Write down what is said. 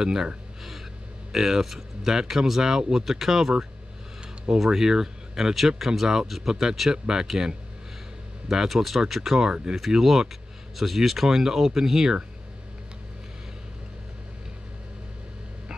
In there. If that comes out with the cover over here and a chip comes out, just put that chip back in. That's what starts your card. And if you look, it says use coin to open here.